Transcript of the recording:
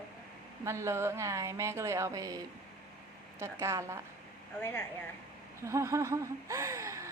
มันเลอะไงแม่ก็เลยเอาไปจัดการละ เอาไว้ไหนอ่ะ